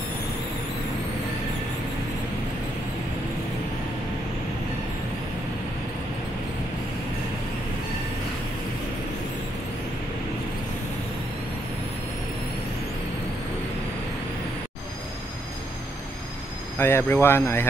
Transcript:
Hi everyone, I